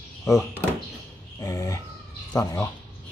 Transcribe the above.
好，等下哦。